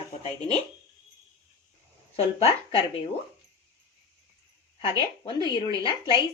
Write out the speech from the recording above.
ಹಾಕೋತಾ ಇದ್ದೀನಿ. ಸ್ವಲ್ಪ ಕರಿಬೇವು, ಹಾಗೆ ಒಂದು ಈರುಳ್ಳಿನ ಸ್ಲೈಸ್.